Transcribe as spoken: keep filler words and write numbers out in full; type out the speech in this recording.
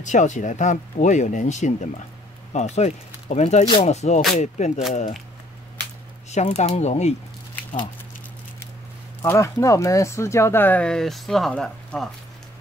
翘起来，它不会有粘性的嘛，啊，所以我们在用的时候会变得相当容易啊。好了，那我们撕胶带撕好了啊。